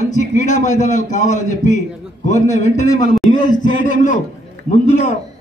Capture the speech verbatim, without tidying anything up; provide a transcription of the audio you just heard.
మంచి క్రీడా మైదానాలు కావాలని చెప్పి కోరిన వెంటనే మనం ఇదే స్టేడియంలో ముందులో.